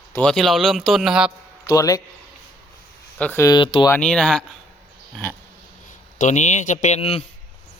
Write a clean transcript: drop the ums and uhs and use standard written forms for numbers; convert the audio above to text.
ตัวที่เราเริ่มต้นนะครับ ตัวเล็ก ก็คือตัวนี้นะฮะ ตัวนี้จะเป็น